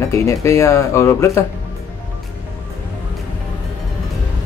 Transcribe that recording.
Nó kỷ niệm cái Europe á.